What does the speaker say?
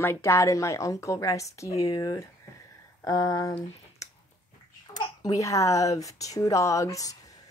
My dad and my uncle rescued. We have two dogs.